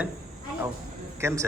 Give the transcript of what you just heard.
આવો, કેમ છે?